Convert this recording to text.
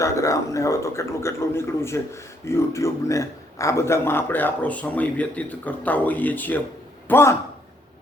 Instagram ને હવે તો કેટલું કેટલું નીકળ્યું છે, યુટ્યુબને, આ બધામાં આપણે આપણો સમય વ્યતીત કરતા હોઈએ છીએ. પણ